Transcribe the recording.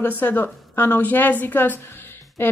Analgésicas,